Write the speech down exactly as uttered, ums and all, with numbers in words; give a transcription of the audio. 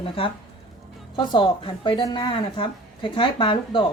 นะครับ ข้อศอกหันไปด้านหน้านะครับ คล้ายๆปลาลูกดอก